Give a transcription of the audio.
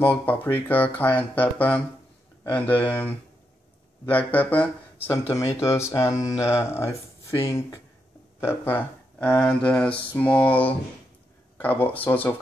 Smoked paprika, cayenne pepper, and black pepper, some tomatoes, and I think pepper, and a small sorts of.